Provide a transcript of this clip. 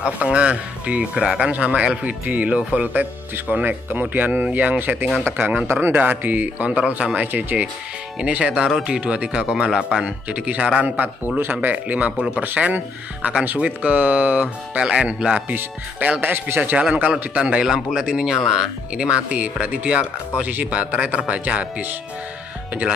Off tengah digerakkan sama LVD, low voltage disconnect. Kemudian yang settingan tegangan terendah dikontrol sama SCC. Ini saya taruh di 23,8. Jadi kisaran 40 sampai 50% akan switch ke PLN. Lah, PLTS bisa jalan kalau ditandai lampu LED ini nyala. Ini mati, berarti dia posisi baterai terbaca habis. Penjelasan.